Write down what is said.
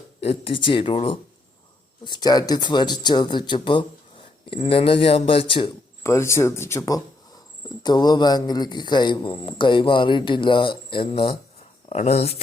എത്തിച്ചേരുള്ളൂ. Status പരിശോധിച്ചപ്പോൾ, ഇന്നലെ ഞാൻ പരിശോധിച്ചപ്പോൾ തുക ബാങ്കിലേക്ക് കൈമാറിയിട്ടില്ല എന്ന് ആണ്.